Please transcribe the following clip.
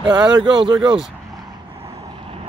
There it goes, there it goes.